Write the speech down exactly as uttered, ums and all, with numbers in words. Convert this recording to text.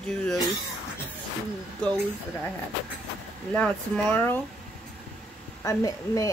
Do those two goals that I have. Now tomorrow, I may, may.